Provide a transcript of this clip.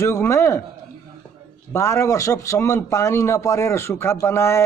युगमा 12 वर्षसम्म पानी नपरेर सुक्खा बनाए।